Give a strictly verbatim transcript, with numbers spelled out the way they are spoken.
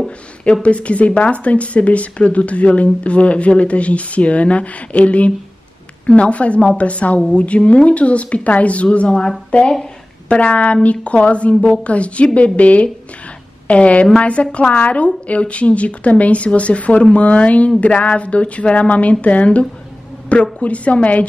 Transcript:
Eu pesquisei bastante sobre esse produto Violeta Genciana. Ele não faz mal para a saúde. Muitos hospitais usam até para micose em bocas de bebê. É, mas é claro, eu te indico também, se você for mãe, grávida ou estiver amamentando, procure seu médico.